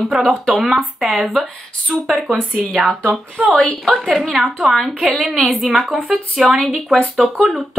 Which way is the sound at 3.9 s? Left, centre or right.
Centre.